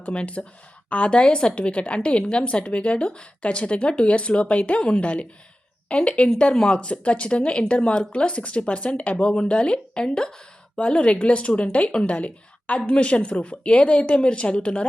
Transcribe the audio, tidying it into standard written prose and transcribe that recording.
Documents, ఆదాయ certificate అంటే income certificate ఖచ్చితంగా 2 ఇయర్స్ లోపు అయితే ఉండాలి. And inter marks ఖచ్చితంగా ఇంటర్ మార్క్లో 60% అబోవ్ ఉండాలి. అండ్ వాళ్ళు రెగ్యులర్ స్టూడెంట్ అయి ఉండాలి. అడ్మిషన్ ప్రూఫ్, ఏదైతే మీరు చదువుతున్నారో.